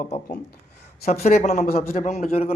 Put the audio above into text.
பார்ப்போம். சப்ஸ்கிரைப் பண்ண நம்ம சப்ஸ்கிரைப் பண்ண முடிஞ்ச வரைக்கும்.